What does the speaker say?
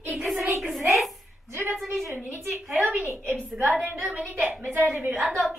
イックスミックスです。10月22日火曜日に恵比寿ガーデンルームにてメジャーデビュー。